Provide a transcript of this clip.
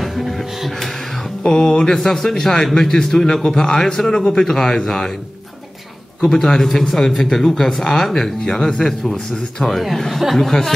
Und jetzt darfst du entscheiden, möchtest du in der Gruppe 1 oder in der Gruppe 3 sein? Gruppe 3. Gruppe 3, dann fängt der Lukas an. Ja, Chiara ist selbstbewusst, das ist toll. Ja. Lukas.